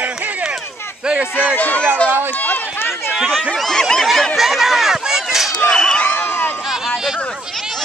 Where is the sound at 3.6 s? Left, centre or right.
Centre.